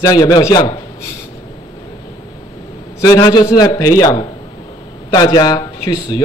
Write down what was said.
这样有没有像？所以他就是在培养大家去使用。